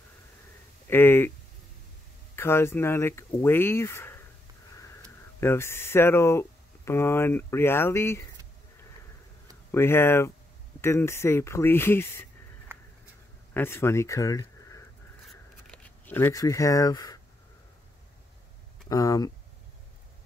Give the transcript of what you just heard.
A Cosmetic Wave. We have Settle on Reality. We have Didn't Say Please. That's funny card. Next we have